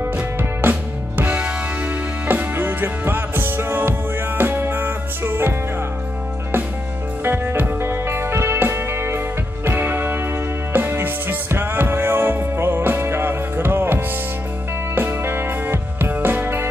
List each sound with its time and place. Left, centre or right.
0.0 s music: right
7.2 s music: right